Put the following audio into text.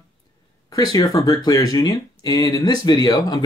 Chris here from Brick Players Union, and in this video I'm